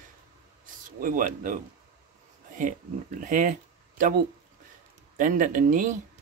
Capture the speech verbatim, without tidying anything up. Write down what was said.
Swivel at the here, here, double bend at the knee.